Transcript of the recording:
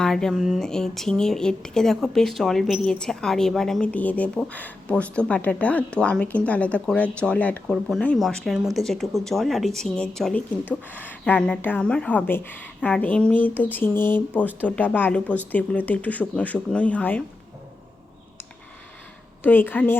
আর এই ঝিঙে এর থেকে দেখো বেশ জল বেরিয়েছে। আর এবার আমি দিয়ে দেব পোস্ত বাটাটা। তো আমি কিন্তু আলাদা করে আর জল অ্যাড করবো না, এই মশলার মধ্যে যেটুকু জল আর এই ঝিঙের জলই কিন্তু রান্নাটা আমার হবে। আর এমনি তো ঝিঙে পোস্তটা বা আলু পোস্ত এগুলো তো একটু শুকনো শুকনোই হয়। তো এখানে।